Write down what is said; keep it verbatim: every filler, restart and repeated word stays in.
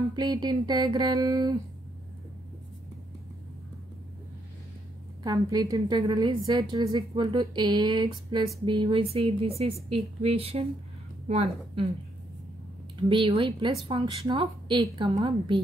Complete integral. Complete integral is z is equal to ax plus by. See, this is equation one. Mm. By plus function of a comma b.